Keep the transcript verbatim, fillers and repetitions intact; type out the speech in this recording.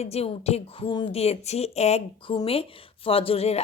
যে উঠে ঘুম দিয়েছি, এক ঘুমে ফজরের।